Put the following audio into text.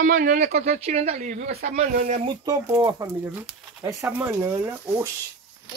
Banana que eu tô tirando ali, viu? Essa banana é muito boa, família, viu? Essa banana, oxe.